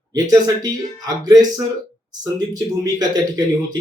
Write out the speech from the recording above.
याच्यासाठी अग्रेसर संदीपची भूमिका त्या ठिकाणी होती.